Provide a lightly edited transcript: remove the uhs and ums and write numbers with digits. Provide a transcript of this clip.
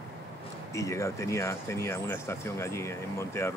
Y llegar, tenía una estación allí en Monte.